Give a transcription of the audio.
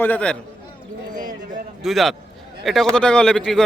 কয় দাঁতের? দুই দাঁত। এটা কত টাকা হলে বিক্রি?